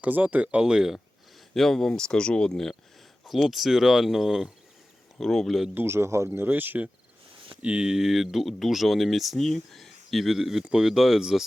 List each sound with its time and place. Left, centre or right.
0.0 s speech: right
0.6 s speech: centre
1.5 s speech: centre
3.2 s speech: centre
5.7 s a man's voice: right
6.3 s speech: right
7.6 s speech: right
7.9 s speech: centre